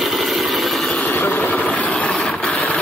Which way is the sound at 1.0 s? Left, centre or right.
Left.